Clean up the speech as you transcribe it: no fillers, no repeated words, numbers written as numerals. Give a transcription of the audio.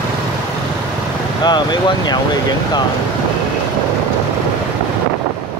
Mấy quán nhậu thì vẫn còn.